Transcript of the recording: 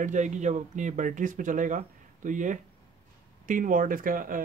जाएगी जब अपनी बैटरीज पे चलेगा तो ये 3 वाट इसका।